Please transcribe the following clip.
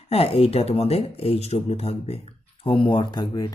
হ্যাঁ, এইটা তোমাদের HW থাকবে, হোমওয়ার্ক থাকবে এটা।